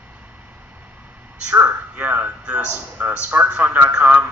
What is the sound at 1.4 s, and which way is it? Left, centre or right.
A man's voice, right.